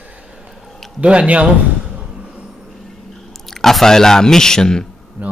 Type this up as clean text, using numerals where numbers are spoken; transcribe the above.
Dove andiamo? A fare la mission.